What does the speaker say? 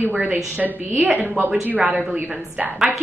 Where they should be, and what would you rather believe instead? I keep